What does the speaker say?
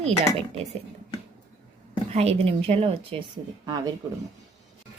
ఇలా పెట్టేసేద్దాం. 5 నిమిషాల్లో వచ్చేస్తుంది ఆవిరి కుడుము.